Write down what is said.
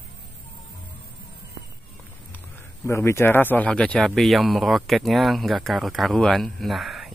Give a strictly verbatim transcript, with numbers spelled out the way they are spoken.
Berbicara soal harga cabai yang meroketnya nggak karu-karuan, nah.